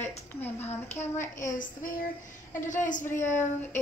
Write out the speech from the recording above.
The man behind the camera is the Beard, and today's video